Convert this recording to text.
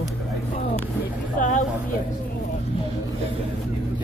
Oh,